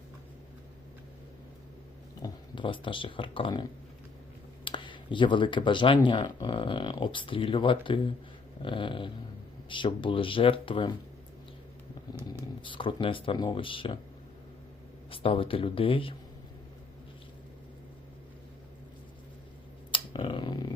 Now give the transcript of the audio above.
О, два старших аркани. Є велике бажання обстрілювати, щоб були жертви, скрутне становище ставити людей.